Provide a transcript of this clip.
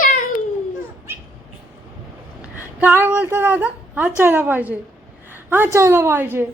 काय बोलतो दादा? हसायला पाहिजे, हसायला पाहिजे.